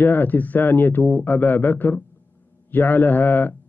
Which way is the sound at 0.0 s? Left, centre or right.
Left.